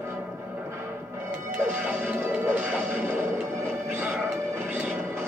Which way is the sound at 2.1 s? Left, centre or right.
Right.